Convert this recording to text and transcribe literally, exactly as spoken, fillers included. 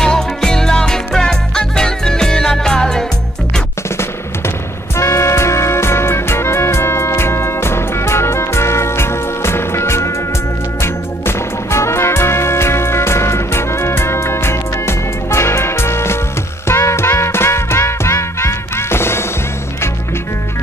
Smoking long spread and sense me in a college.